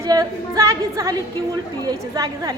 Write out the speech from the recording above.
जागी झाली की उलटी यायची, जागी झाली.